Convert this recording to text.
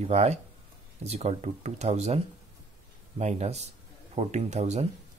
Y is equal to 2000 minus 14,000.